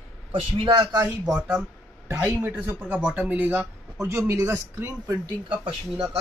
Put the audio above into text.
पश्मीना का ही bottom, 2.5 metre से ऊपर का बॉटम मिलेगा और जो मिलेगा स्क्रीन प्रिंटिंग का पश्मीना का।